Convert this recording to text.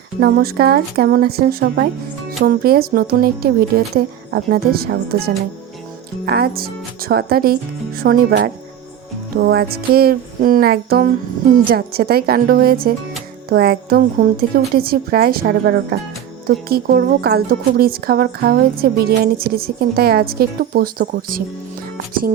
নমস্কার, কেমন আছেন সবাই? সোমপ্রিয়াস নতুন একটি ভিডিওতে আপনাদের স্বাগত জানাই। আজ 6 তারিখ শনিবার। তো আজকে একদম যাচ্ছে তাই কাণ্ড হয়েছে। তো একদম ঘুম থেকে উঠেছি প্রায় 12:30। তো কি করব, কাল তো খুব রিচ খাবার খাওয়া হয়েছে, বিরিয়ানি, চিলি চিকেন, তাই আজকে একটু পোস্ত করছি।